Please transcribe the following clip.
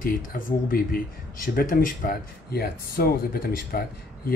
עבור ביבי שבית המשפט יעצור, זה בית המשפט.